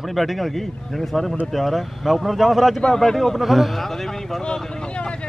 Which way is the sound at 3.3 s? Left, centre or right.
Centre.